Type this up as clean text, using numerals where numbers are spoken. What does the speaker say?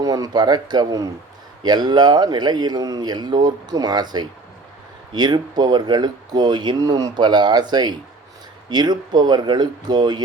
பறக்கவும் எல்லா நிலையிலும் எல்லோர்க்கும் ஆசை. இருப்பவர்களுக்கோ இன்னும் பல ஆசை. இருப்பவர்களுக்கோ.